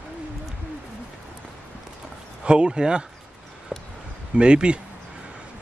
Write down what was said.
Hole here, maybe.